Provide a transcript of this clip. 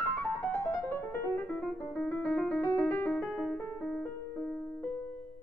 (no speech)